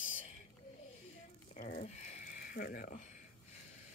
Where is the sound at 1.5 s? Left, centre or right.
Left.